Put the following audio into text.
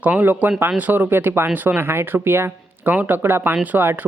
ઘઉં લોકવન 500 રૂપિયાથી 560 રૂપિયા, ઘઉં ટકડા 508.